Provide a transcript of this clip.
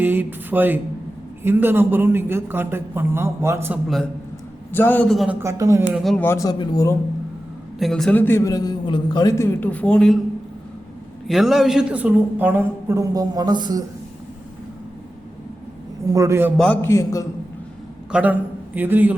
85 இந்த நம்பரும் நீங்கள் கான்டாக்ட் பண்ணலாம் வாட்ஸ்அப்பில். ஜாதகத்துக்கான கட்டண விவரங்கள் வாட்ஸ்அப்பில் வரும். நீங்கள் செலுத்திய பிறகு உங்களுக்கு கணித்து விட்டு ஃபோனில் எல்லா விஷயத்தையும் சொல்லுவோம். பணம், குடும்பம், மனசு, உங்களுடைய பாக்கியங்கள், கடன், எதிரிகள்.